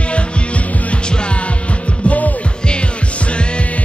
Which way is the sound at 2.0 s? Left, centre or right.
Left.